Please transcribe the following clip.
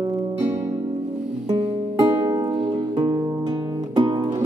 (no speech)